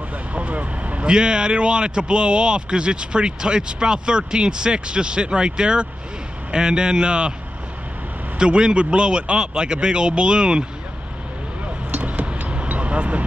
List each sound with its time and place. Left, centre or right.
0.3 s vehicle: right
1.0 s speech: right
8.4 s speech: right
11.9 s vehicle: right